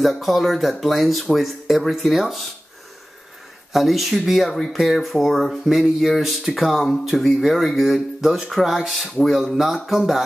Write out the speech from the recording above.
A color that blends with everything else. And it should be a repair for many years to come to be very good. Those cracks will not come back.